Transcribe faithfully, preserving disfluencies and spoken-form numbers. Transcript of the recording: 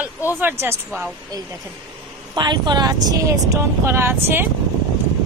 Over just wow. এই দেখেন, pearl করা আছে, স্টোন করা আছে।